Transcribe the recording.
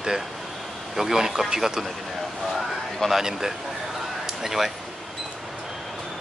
여기 오니까 비가 또 내리네요. 아, 이건 아닌데. Anyway.